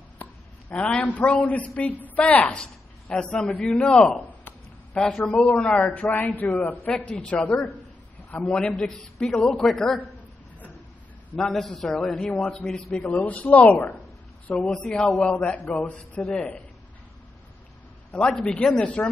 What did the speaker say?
And I am prone to speak fast, as some of you know. Pastor Mueller and I are trying to affect each other. I want him to speak a little quicker. Not necessarily, and he wants me to speak a little slower. So we'll see how well that goes today. I'd like to begin this sermon.